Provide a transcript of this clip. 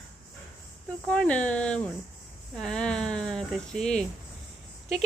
तूं कोण म्हूण. आं तशी.